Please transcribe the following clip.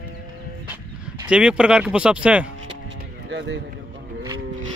ये भी एक प्रकार के पुशअप्स हैं।